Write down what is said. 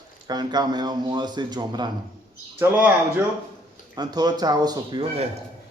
કારણ કે અમે માણસ છે જોમરાનો. ચલો આવજો અને થોડો ચા ઓછો પીવો હે.